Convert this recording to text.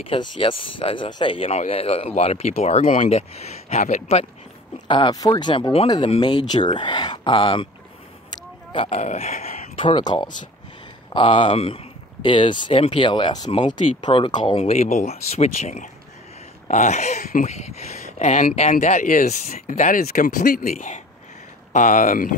Because, yes, as I say, you know, a lot of people are going to have it. But, for example, one of the major protocols is MPLS, Multiprotocol Label Switching. And that is completely